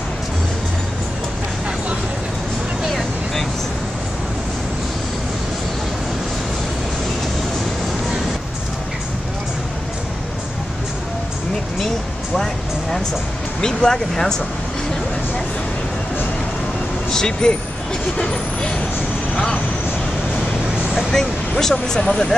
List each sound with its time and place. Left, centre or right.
2.9 s vehicle: centre
13.6 s speech: centre
17.1 s speech: centre
21.1 s speech: centre